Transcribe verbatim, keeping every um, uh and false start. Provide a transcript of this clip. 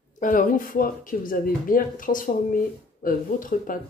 Alors une fois que vous avez bien transformé euh, votre pâte.